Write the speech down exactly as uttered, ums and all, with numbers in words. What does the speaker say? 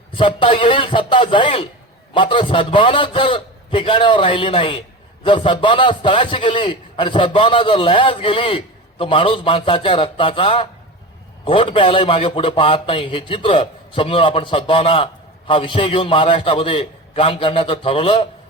सत्ता येईल, सत्ता जाईल, मात्र सद्भावनाच जर ठिकाणावर राहिली नाही, जर सद्भावना स्थळाशी गेली आणि सद्भावना जर लयास गेली, तर माणूस माणसाच्या रक्ताचा घोट प्यायलाही मागे पुढे पाहत नाही. हे चित्र समजून आपण सद्भावना हा विषय घेऊन महाराष्ट्रामध्ये काम करण्याचं ठरवलं.